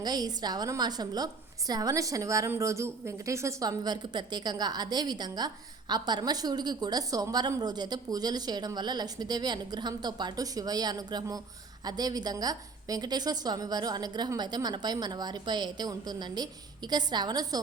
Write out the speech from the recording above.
ఈ శ్రావణ మాసంలో శ్రావణ శనివారం రోజు వెంకటేశ్వర స్వామి వారికి ప్రత్యేకంగా, అదేవిధంగా ఆ పరమశివుడికి కూడా సోమవారం రోజు అయితే పూజలు చేయడం వల్ల లక్ష్మీదేవి అనుగ్రహంతో పాటు శివయ్య అనుగ్రహము, అదేవిధంగా వెంకటేశ్వర స్వామి వారు అనుగ్రహం అయితే మనపై మన వారిపై అయితే ఉంటుందండి. ఇక శ్రావణ.